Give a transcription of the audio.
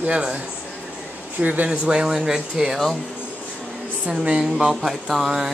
We have a pure Venezuelan redtail, cinnamon ball python.